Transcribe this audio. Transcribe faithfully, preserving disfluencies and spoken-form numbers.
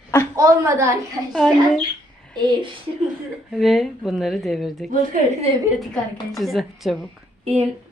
Olmadı arkadaşlar. Anne. Ee, şimdi Ve bunları devirdik. Bunları devirdik arkadaşlar. Düzelt çabuk. Ee,